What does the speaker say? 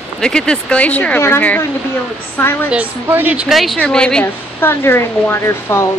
Look at this glacier over here. I'm going to be silent. There's Portage Glacier, baby. The thundering waterfall.